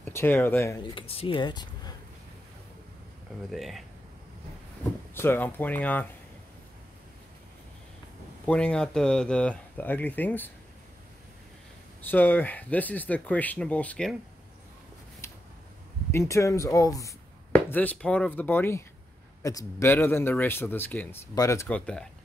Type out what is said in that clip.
A tear there, you can see it over there. So I'm pointing out the ugly things. So this is the questionable skin. In terms of this part of the body, it's better than the rest of the skins, but it's got that.